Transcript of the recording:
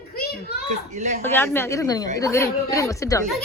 Okay, ஆத்மியா, இருங்க, நீங்க இருங்க, இருங்க, இருங்க, sit down.